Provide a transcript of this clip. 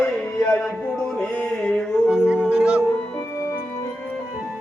ఇప్పుడు నీవు.